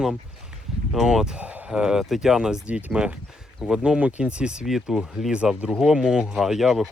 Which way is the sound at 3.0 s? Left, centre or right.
Right.